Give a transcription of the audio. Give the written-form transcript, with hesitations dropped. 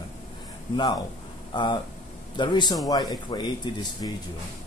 Now, the reason why I created this video